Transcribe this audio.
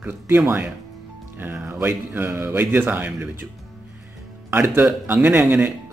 കൃത്യമായ വൈദ്യസഹായം ലഭിച്ചു. അടുത്ത് അങ്ങനെ അങ്ങനെ.